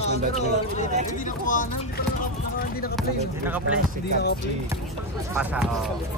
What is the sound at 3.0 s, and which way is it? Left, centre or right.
Speech, centre.